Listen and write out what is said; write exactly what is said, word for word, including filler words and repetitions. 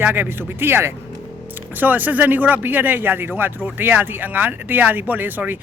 ရခဲ့ပြီဆိုပြီးသိရတယ်။ ဆိုတော့ season ကိုတော့ပြီးခဲ့တဲ့ရာသီတုန်းကသူတို့တရားစီအငါးတရားစီပေါ့လေ sorry။